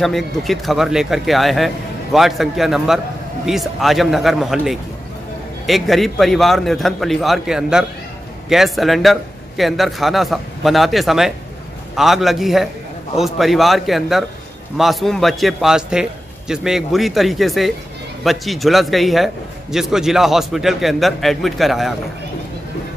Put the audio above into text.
हम एक दुखित खबर लेकर के आए हैं वार्ड संख्या नंबर 20 आजमनगर मोहल्ले की। एक गरीब परिवार, निर्धन परिवार के अंदर गैस सिलेंडर के अंदर खाना बनाते समय आग लगी है और उस परिवार के अंदर मासूम बच्चे पास थे, जिसमें एक बुरी तरीके से बच्ची झुलस गई है, जिसको जिला हॉस्पिटल के अंदर एडमिट कराया गया है।